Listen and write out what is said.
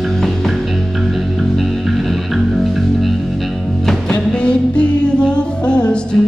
Let me be the first to